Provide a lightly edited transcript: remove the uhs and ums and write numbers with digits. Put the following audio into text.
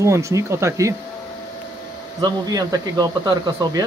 Rozłącznik, o taki. Zamówiłem takiego opatarka sobie.